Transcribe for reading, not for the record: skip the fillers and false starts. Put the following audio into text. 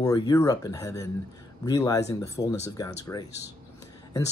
You're up in heaven realizing the fullness of God's grace. And